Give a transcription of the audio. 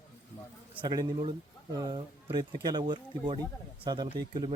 सगळ्यांनी मिळून प्रयत्न केला वर ती बॉडी साधारणतः 1 किलोमीटर.